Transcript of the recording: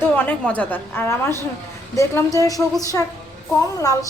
তো অনেক মজাদার। আর আমার দেখলাম যে সবুজ শাক কম, লাল।